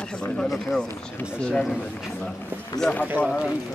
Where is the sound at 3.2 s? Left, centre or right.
Left.